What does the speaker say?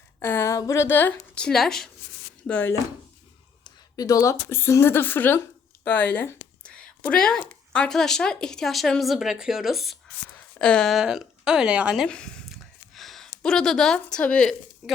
Burada kiler böyle. Bir dolap, üstünde de fırın böyle. Buraya arkadaşlar ihtiyaçlarımızı bırakıyoruz. Öyle yani. Burada da tabii.